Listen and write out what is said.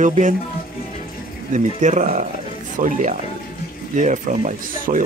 Bin. De mi tierra soy leal. Yeah, from my soil.